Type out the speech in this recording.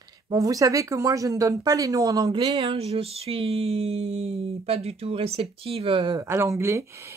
Bon, vous savez que moi, je ne donne pas les noms en anglais, hein, je suis pas du tout réceptive à l'anglais.